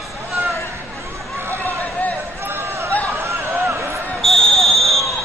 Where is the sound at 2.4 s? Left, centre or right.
Right.